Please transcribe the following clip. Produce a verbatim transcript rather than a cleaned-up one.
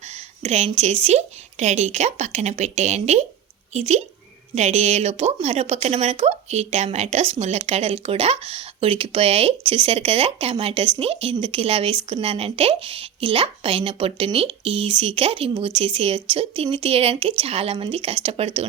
Grind చేసి రెడీగా పక్కన పెట్టేయండి. ఇది రెడీ అయ్యేలోపు మరో పక్కన మనకు ఈ టమాటోస్ ములక్కాడలు కూడా ఉడికిపోయాయి. చూసారు కదా, టమాటోస్ని ఎందుకు ఇలా వేసుకున్నానంటే ఇలా పైన పొట్టుని ఈజీగా రిమూవ్ చేసేయచ్చు. దీన్ని తీయడానికి చాలామంది కష్టపడుతూ.